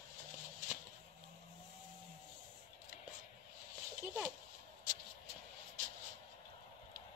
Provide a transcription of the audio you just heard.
ठीक है।